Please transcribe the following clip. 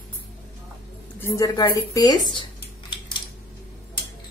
Ginger garlic paste.